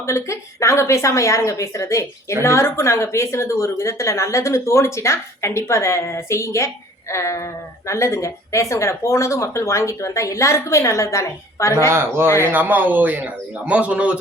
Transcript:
மக்களுக்கு நாங்க பேசாம யாருங்க பேசுறது? எல்லாருக்கும் நாங்க பேசுனது ஒரு விதத்துல நல்லதுன்னு தோணுச்சுன்னா கண்டிப்பா அதை செய்யுங்க. நல்லதுங்க. ரேஷன் கடை போனதும் மக்கள் வாங்கிட்டு வந்தா எல்லாருக்குமே நல்லது தானே. பாருங்க. எங்க அம்மா சொன்ன.